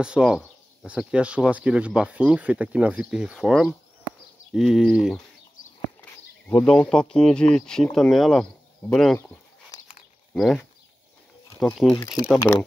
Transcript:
Pessoal, essa aqui é a churrasqueira de bafinho, feita aqui na VIP Reforma. E vou dar um toquinho de tinta nela branco, né? Um toquinho de tinta branco.